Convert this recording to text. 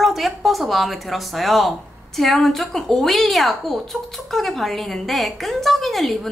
컬러도 예뻐서 마음에 들었어요. 제형은 조금 오일리하고 촉촉하게 발리는데 끈적이는 립은